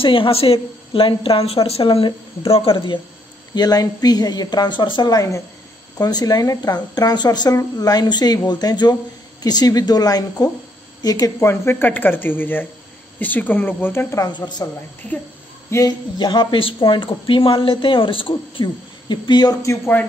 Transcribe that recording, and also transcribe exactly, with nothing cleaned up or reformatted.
से यहाँ से एक लाइन ट्रांसवर्सल हमने ड्रॉ कर दिया, ये लाइन P है, ये ट्रांसवर्सल लाइन है। कौन सी लाइन है? ट्रांसवर्सल लाइन उसे ही बोलते हैं जो किसी भी दो लाइन को एक एक पॉइंट पे कट करते हुए जाए, इसी को हम लोग बोलते हैं ट्रांसवर्सल लाइन, ठीक है। ये यहाँ पे इस पॉइंट को P मान लेते हैं और इसको Q, ये P और Q point.